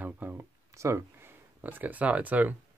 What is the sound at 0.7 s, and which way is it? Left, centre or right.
Speech, right.